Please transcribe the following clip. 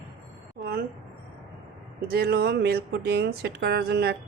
এখন jello milk pudding set করার জন্য।